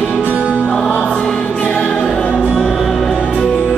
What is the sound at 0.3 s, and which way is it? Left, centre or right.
Music, right.